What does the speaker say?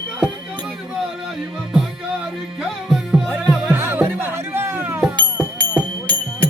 வருவாளா இவன் மகாரிக்க வருவாளா? வருவா, வருவா, வருவா.